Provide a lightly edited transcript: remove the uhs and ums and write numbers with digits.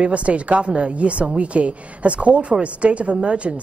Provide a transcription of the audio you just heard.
River State Governor Nyesom Wike has called for a state of emergency.